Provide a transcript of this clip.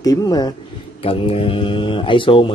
Kiếm cần ISO mà.